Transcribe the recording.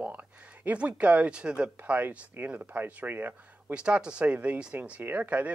If we go to the page, the end of the page 3 now, we start to see these things here. Okay,